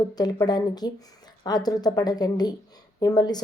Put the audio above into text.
తెలపడానికి ఆతృత పడకండి. మిమ్మల్ని.